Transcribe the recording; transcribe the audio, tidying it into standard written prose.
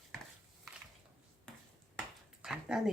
간단해.